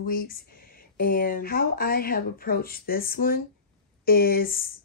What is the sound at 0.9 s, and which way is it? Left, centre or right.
Speech, left.